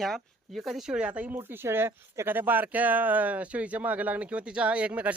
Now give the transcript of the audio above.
ह्या एखादी शेळी, आता ही मोठी शेळी आहे, एखाद्या बारक्या शेळीच्या मागे लागणं किंवा तिच्या एकमेकाच्या.